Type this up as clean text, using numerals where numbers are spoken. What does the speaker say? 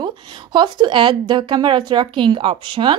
How to add the camera tracking option.